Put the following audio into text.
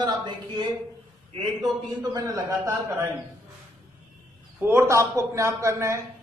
आप देखिए 1 2 3 तो मैंने लगातार कराई, फोर्थ आपको अपने आप करना है।